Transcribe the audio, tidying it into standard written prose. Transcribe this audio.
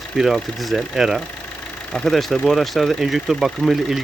1.6 dizel Era. Arkadaşlar, bu araçlarda enjektör bakımı ile ilgili.